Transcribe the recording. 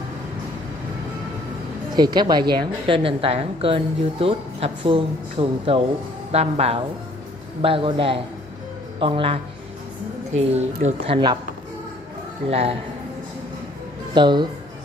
Thì các bài giảng trên nền tảng kênh YouTube Thập Phương Thường Trụ Tam Bảo Pagoda Online thì được thành lập là từ.